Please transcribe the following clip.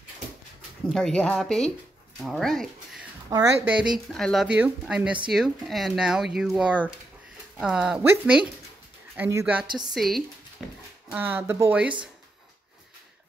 Are you happy? All right. All right, baby. I love you. I miss you. And now you are with me, and you got to see the boys.